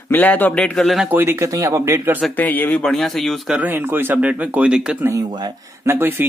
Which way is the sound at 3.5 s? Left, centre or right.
Right.